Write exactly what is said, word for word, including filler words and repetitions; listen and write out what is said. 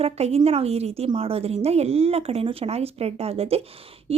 ಕೈಯಿಂದ ನಾವು ಈ ರೀತಿ ಮಾಡೋದ್ರಿಂದ ಎಲ್ಲ ಕಡೆಯೂ ಚೆನ್ನಾಗಿ ಸ್ಪ್ರೆಡ್ ಆಗುತ್ತೆ. ಈ.